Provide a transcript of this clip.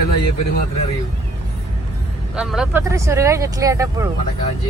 അയ്യപ്പന് മാത്രമേ അറിയൂ. നമ്മളിപ്പോ തൃശ്ശൂർ കഴിഞ്ഞിട്ടില്ല ഏട്ടാ എപ്പോഴും.